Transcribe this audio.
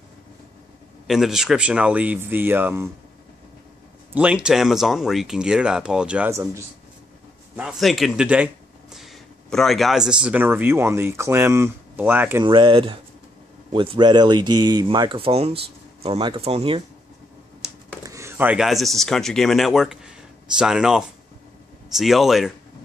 In the description, I'll leave the link to Amazon where you can get it. I apologize. I'm just not thinking today. But alright, guys, this has been a review on the Klim black and red with red LED microphones, or microphone here. Alright, guys, this is Country Gaming Network, signing off. See y'all later.